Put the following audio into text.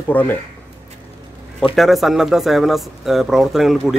പുറമെ ഒട്ടേറെ സന്നദ്ധ സേവന പ്രവർത്തനങ്ങൾ കൂടി.